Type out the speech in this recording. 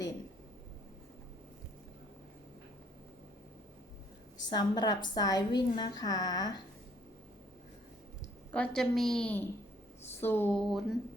ด่น สำหรับสายวิ่งนะคะ ก็จะมี 0